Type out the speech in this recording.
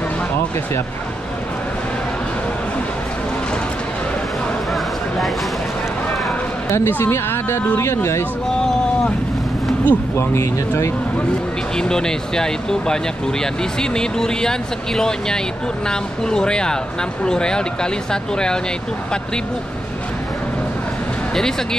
Oke, siap. Dan di sini ada durian, guys. Wanginya coy. Di Indonesia itu banyak durian. Di sini durian sekilonya itu 60 real. 60 real dikali satu realnya itu 4.000. Jadi